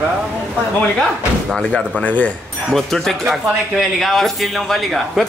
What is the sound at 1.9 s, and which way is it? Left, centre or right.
Speech, left.